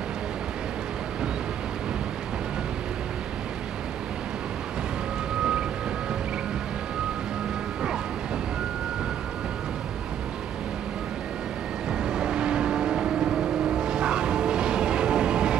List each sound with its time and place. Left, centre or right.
5.4 s vehicle: right
11.9 s vehicle: centre